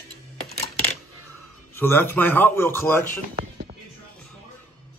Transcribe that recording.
So that's my Hot Wheel collection.